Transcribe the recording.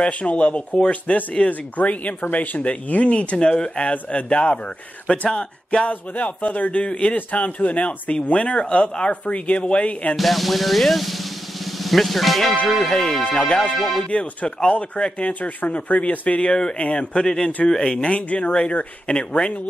Professional level course. This is great information that you need to know as a diver. But guys, without further ado, it is time to announce the winner of our free giveaway, and that winner is Mr. Andrew Hayes. Now guys, what we did was took all the correct answers from the previous video and put it into a name generator, and it randomly